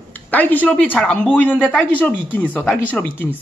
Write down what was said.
딸기 시럽이 잘 안 보이는데 딸기 시럽이 있긴 있어. 딸기 시럽이 있긴 있어.